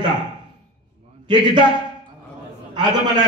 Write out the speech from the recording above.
کیتا۔ کی کیتا؟ آدم علیہ۔